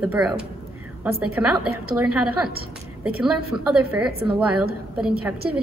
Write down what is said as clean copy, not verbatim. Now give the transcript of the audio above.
The burrow. Once they come out, they have to learn how to hunt. They can learn from other ferrets in the wild, but in captivity,